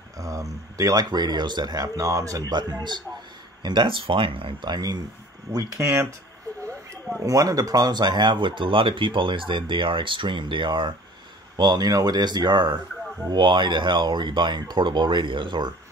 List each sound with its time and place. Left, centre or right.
0.2 s speech: right
2.5 s speech: right
5.5 s speech: right
7.2 s speech: right
11.5 s speech: right
13.3 s speech: right